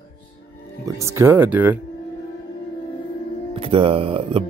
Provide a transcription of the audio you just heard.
Looks good, dude. Look at the